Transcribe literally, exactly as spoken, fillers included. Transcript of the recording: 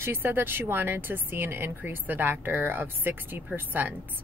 She said that she wanted to see an increase, the doctor, of sixty percent.